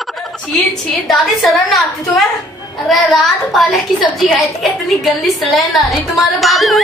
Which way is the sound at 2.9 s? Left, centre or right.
Centre.